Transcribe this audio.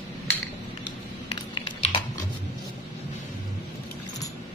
(no speech)